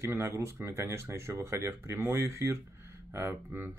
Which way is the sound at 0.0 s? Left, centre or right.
Right.